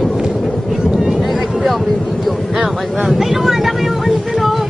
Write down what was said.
Ano, Ay, lumalaki yung ano dun, oh.